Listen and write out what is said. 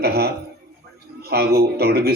ಹಾಗೂ ತೊಡಗಿ.